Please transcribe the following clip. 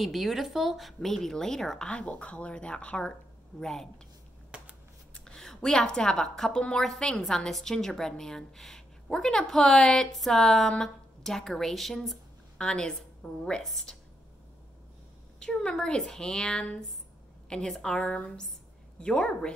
Beautiful? Maybe later I will color that heart red. We have to have a couple more things on this gingerbread man. We're gonna put some decorations on his wrist. Do you remember his hands and his arms? Your wrist.